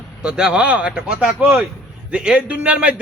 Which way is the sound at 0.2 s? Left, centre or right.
Centre.